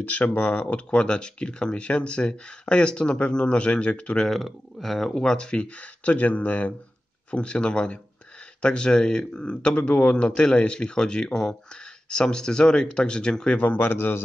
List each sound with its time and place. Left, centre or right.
0.0 s speech: left
4.3 s speech: centre
5.1 s speech: centre
13.6 s a man's voice: left